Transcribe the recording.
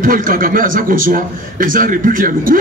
Paul Kagame aza kozwa eza rubrique ya luku.